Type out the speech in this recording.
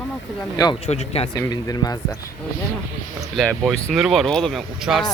Ama hatırlamıyorum. Yok, çocukken seni bindirmezler. Öyle mi? Öyle boy sınırı var oğlum ya, uçarsın.